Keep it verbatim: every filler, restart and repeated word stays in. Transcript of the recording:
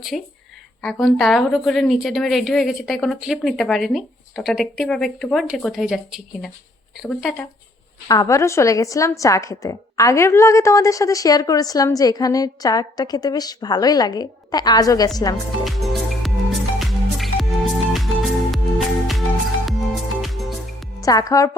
এখন তাড়াহুড়ো করে নিচে নেমে রেডি হয়ে গেছি, তাই কোনো ক্লিপ নিতে পারিনি। তোটা দেখতেই পাবে একটু পর যে কোথায় যাচ্ছি কিনা। তখন টাটা। আবারও চলে গেছিলাম চা খেতে। আগের ব্লগে তোমাদের সাথে শেয়ার করেছিলাম যে এখানে চাটা খেতে বেশ ভালোই লাগে, তাই আজও গেছিলাম খেতে। চা খাওয়ার।